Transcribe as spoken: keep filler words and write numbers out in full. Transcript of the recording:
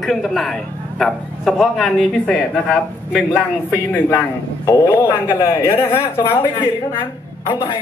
เครื่องจำหน่าย ครับ เฉพาะงานนี้พิเศษนะครับหนึ่งลังฟรีหนึ่งลัง โอ้ ยกลังกันเลย เดี๋ยวนะฮะ เฉพาะ ฟังไม่ผิด งานนี้เท่านั้น เอาใหม่